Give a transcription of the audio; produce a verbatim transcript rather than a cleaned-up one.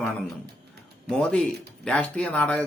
ആണെന്നും മോദി രാഷ്ട്രീയ നാടക.